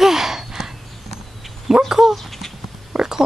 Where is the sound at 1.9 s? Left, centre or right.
Centre.